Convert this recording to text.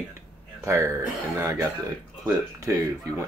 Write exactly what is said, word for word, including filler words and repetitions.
Pair, and then I got the clip too if you went.